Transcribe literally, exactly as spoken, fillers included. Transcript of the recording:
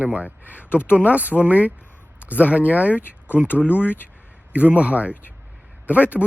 Немає. Тобто нас вони заганяють, контролюють і вимагають. Давайте.